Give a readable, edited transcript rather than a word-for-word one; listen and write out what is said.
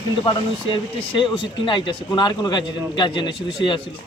কিন্তু পাঠানো হয়েছে, এর ভিতরে সে ওষুধ কিনে আইতেছে, আর কোনো গার্জিয়ান নেই, শুধু সে আসছিল।